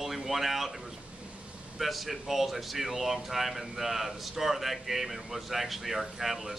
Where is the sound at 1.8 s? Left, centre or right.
Centre.